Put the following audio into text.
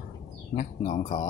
Ngắt ngọn cỏ.